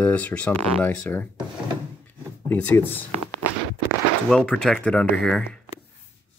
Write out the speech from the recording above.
This or something nicer. You can see it's well protected under here.